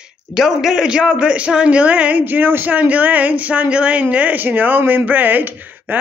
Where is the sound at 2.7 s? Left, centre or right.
Right.